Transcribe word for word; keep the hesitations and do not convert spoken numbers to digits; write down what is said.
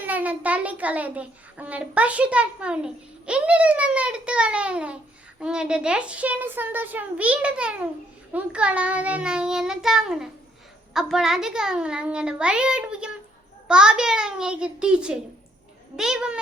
എന്നെ തള്ളിക്കളയരുതേ. അങ്ങയുടെ പരിശുദ്ധാത്മാവിനെ എന്നിൽ നിന്ന് എടുത്തു കളയല്ലേ. അങ്ങയുടെ രക്ഷയുടെ സന്തോഷം വീണ്ടും തരണം. ഉൾക്കൊള്ളാതെ അങ്ങ് എന്നെ താങ്ങണം. അപ്പോൾ അധികം അങ്ങ് അങ്ങയുടെ വഴി പഠിപ്പിക്കും. പാപികളെ അങ്ങേക്ക് തിരിച്ചു തരും. ദൈവമേ.